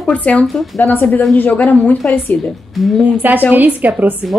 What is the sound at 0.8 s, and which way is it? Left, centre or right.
A woman's voice, left.